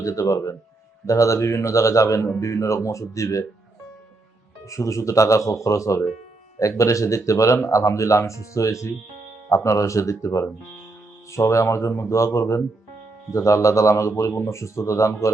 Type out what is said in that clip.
যেতে পারবেন। দেখা যায় বিভিন্ন জায়গায় যাবেন, বিভিন্ন রকম ওষুধ দিবে, শুধু শুধু টাকা খরচ হবে। একবার এসে দেখতে পারেন, আলহামদুলিল্লাহ আমি সুস্থ হয়েছি, আপনারাও এসে দেখতে পারেন। সবাই আমার জন্য দোয়া করবেন যাতে আল্লাহ তাআলা আমাকে পরিপূর্ণ সুস্থতা দান করে।